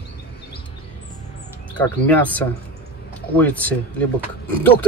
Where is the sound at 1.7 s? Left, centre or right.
Centre.